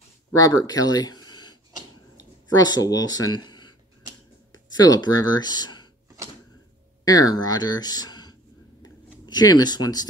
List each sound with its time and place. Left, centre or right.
0.4 s speech: centre
7.1 s speech: centre